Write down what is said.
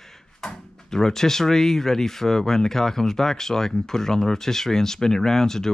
The rotisserie ready for when the car comes back, so I can put it on the rotisserie and spin it round to do